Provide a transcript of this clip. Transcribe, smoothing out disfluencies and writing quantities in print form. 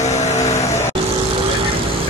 (no speech)